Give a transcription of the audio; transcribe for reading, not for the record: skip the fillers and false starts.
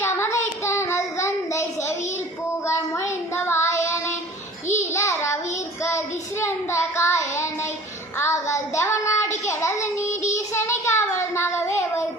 அமதைத்த நல்தந்தை செவியில் புகழ் மொழிந்த வாயனை ஈழ ரவிர்க்க திசிறந்த காயனை ஆகல் தேவநாடு கெடது நீடி செனை காவல் நகவே.